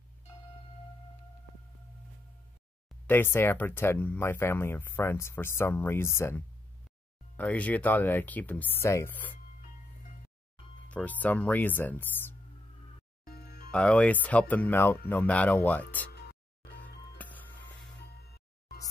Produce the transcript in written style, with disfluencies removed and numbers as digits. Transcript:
They say I protect my family and friends for some reason. I usually thought that I keep them safe. For some reasons. I always help them out no matter what.